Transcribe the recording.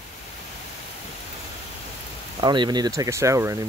I don't even need to take a shower anymore.